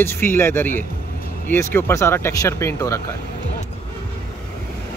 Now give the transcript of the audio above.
Feel है इधर, ये इसके ऊपर सारा टेक्सचर पेंट हो रखा है।